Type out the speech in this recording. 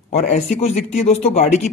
और ऐसी कुछ दिखती है दोस्तों गाड़ी की।